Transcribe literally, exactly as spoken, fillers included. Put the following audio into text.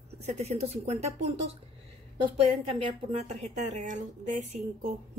setecientos cincuenta puntos los pueden cambiar por una tarjeta de regalo de cinco.